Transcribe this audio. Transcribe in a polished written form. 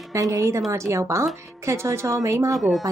နိုင်ငံရေးသမားတယောက်ပါ။ခပ်ချောချောမိန်းမကို